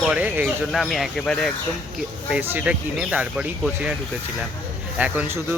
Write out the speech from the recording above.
পরে এই জন্য আমি একেবারে একদম পেস্ট্রিটা কিনে তারপরেই কোচিনে ঢুকেছিলাম। এখন শুধু।